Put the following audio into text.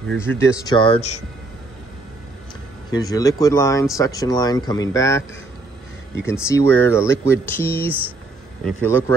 Here's your discharge. Here's your liquid line, suction line coming back. You can see where the liquid tees. And if you look